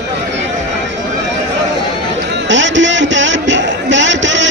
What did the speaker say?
आप लोग बाहर थोड़ा।